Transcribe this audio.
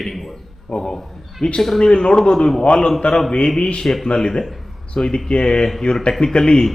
ಓಹೋ, ವೀಕ್ಷಕರು, ನೀವು ಇಲ್ಲಿ ನೋಡ್ಬೋದು, ವಾಲ್ ಒಂಥರ ವೇವಿ ಶೇಪ್ನಲ್ಲಿದೆ. ಸೊ ಇದಕ್ಕೆ ಇವರು ಟೆಕ್ನಿಕಲಿ.